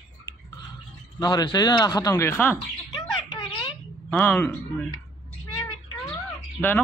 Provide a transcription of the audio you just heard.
نخوری، صحیح ده، دا ختم کړئ، ښه؟ ها، دا نه.